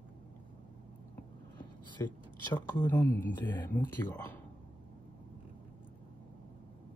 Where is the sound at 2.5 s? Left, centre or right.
Centre.